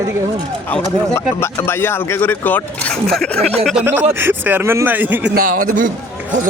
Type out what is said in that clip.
ভাইয়া হালকা করে কট। ধন্যবাদ। চেয়ারম্যান নাই। না, আমাদের।